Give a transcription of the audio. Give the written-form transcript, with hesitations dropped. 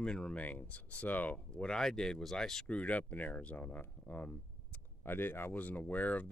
Human remains. So what I did was I screwed up in Arizona. I wasn't aware of